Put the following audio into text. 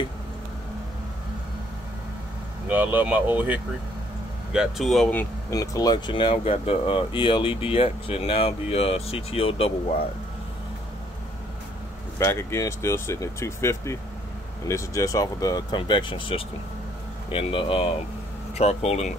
You know, I love my old hickory. Got two of them in the collection now. Got the ELEDX and now the CTO double wide. Back again, still sitting at 250. And this is just off of the convection system and the charcoal and